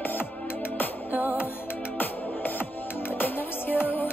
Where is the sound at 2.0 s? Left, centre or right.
Left.